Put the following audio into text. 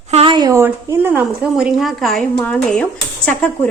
Hi all, ഇന്ന് നമുക്ക് മുരിങ്ങാക്കായും മാങ്ങയും ചക്കക്കുരു.